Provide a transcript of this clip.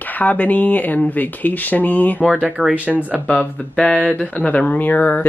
Cabin-y and vacation-y. More decorations above the bed, another mirror.